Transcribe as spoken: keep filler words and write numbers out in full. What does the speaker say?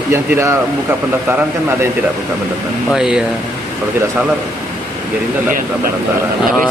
Yang tidak buka pendaftaran kan ada yang tidak buka pendaftaran. Oh iya. Kalau tidak salah Gerindra tidak buka pendaftaran. Oh.